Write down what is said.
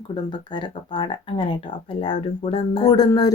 കുടുംബക്കാരൊക്കെ പാടെ അങ്ങനെ കേട്ടോ. അപ്പോൾ എല്ലാവരും കൂടെ ഒന്ന് കൂടുന്ന ഒരു